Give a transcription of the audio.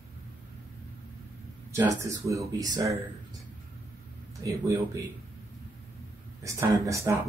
Justice will be served. It will be. It's time to stop.